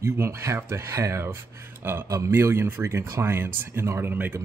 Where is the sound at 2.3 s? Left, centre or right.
Right.